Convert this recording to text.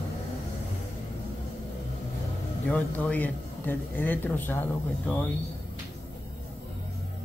Yo estoy destrozado que estoy.